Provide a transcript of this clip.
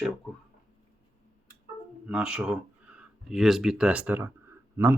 Нашого USB-тестера. Нам